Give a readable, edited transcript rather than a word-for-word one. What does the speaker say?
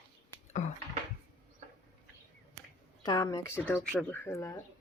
O, tam jak się dobrze wychylę,